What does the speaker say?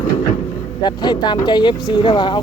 จัดให้ตามใจ FC แล้วว่าเอา